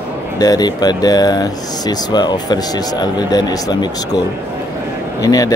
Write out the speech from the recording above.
Daripada siswa Overseas Al-Wildan Islamic School. Ini ada.